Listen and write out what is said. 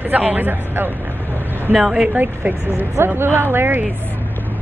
Is it always up? Oh, no. No, it like fixes itself. Look, Luau Larry's.